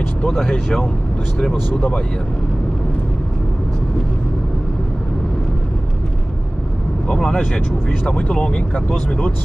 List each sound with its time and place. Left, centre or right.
0.3 s speech: centre
7.1 s speech: centre